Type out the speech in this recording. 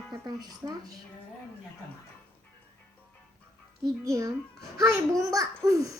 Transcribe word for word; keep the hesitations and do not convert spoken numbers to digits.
Arkadaşlar. Gidiyorum. Hayır, bomba. Uf.